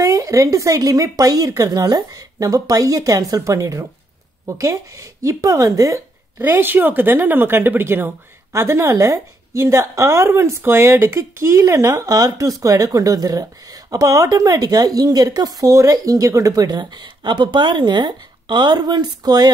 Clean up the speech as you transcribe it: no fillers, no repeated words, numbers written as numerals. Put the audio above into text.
ரெண்டு சைட்லேயுமே பை இருக்கிறதுனால நம்ம பையை கேன்சல் பண்ணிடுறோம். ஓகே, இப்போ வந்து ரேஷியோக்கு தானே நம்ம கண்டுபிடிக்கணும். அதனால இந்த R1 ஸ்கொயர்டுக்கு கீழே நான் R2 ஸ்கொயர்டை கொண்டு வந்துடுறேன். அப்போ ஆட்டோமேட்டிக்காக இங்கே இருக்க 4ஐ இங்கே கொண்டு போயிடுறேன். அப்போ பாருங்க, R1 square.